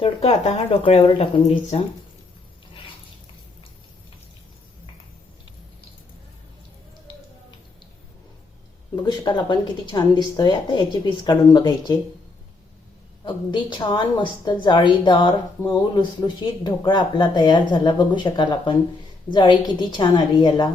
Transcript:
तडका आता हा ढोकळ्यावर टाकून घ्यायचा. बघू शकाल आपण किती छान दिसतोय. आता याचे पीस काढून बघायचे. अगदी छान मस्त जाळीदार मऊ लुसलुशीत ढोकळा आपला तयार झाला. बघू शकाल आपण जाळी किती छान आली याला.